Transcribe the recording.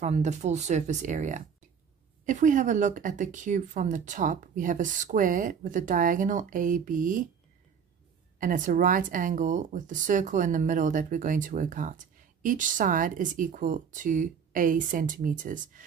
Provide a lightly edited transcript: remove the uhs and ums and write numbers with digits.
From the full surface area. If we have a look at the cube from the top, we have a square with a diagonal AB, and it's a right angle with the circle in the middle that we're going to work out. Each side is equal to A centimeters.